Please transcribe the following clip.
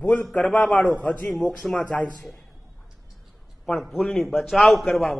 ભૂલ કરવા વાળો હજી મોક્ષમાં જાય છે, પણ ભૂલની બચાવ કરવા.